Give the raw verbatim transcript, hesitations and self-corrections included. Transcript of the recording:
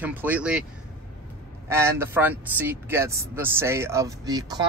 Completely, and the front seat gets the say of the climb.